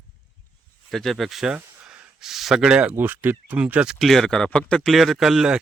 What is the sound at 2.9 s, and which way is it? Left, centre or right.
Speech, right.